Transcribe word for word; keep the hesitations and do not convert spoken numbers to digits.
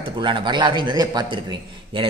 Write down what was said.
உள்ளான வரலாறுகள் நிறைய பார்த்திருக்கிறேன். எனவே.